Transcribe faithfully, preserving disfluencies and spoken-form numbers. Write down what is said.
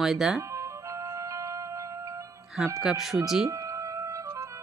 ময়দা, half cup সুজি।